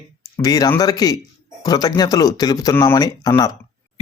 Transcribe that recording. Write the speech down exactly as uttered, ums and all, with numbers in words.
వీరందరికీ కృతజ్ఞతలు తెలుపుతున్నామని అన్నారు.